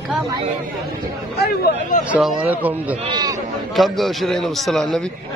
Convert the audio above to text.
السلام عليكم. ده كم بيع وشراء هنا بالصلاة على النبي؟